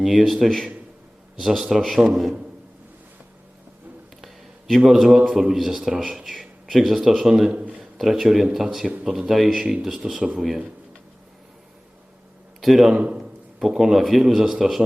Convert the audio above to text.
Nie jesteś zastraszony. Dziś bardzo łatwo ludzi zastraszyć. Człowiek zastraszony traci orientację, poddaje się i dostosowuje. Tyran pokona wielu zastraszonych.